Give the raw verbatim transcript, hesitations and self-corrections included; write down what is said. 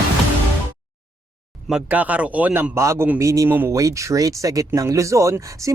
Magkakaroon ng bagong minimum wage rate sa gitnang Luzon.